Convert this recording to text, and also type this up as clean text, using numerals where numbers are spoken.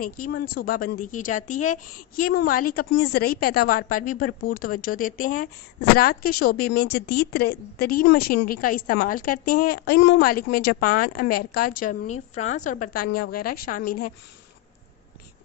की मनसूबाबंदी की जाती है। ये ममालिक अपनी ज़राई पैदावार पर भी भरपूर तवज्जो देते हैं। ज़राअत के शोबे में जदीद तरीन मशीनरी का इस्तेमाल करते हैं। इन ममालिक में जापान, अमेरिका, जर्मनी, फ़्रांस और बरतानिया वगैरह शामिल हैं।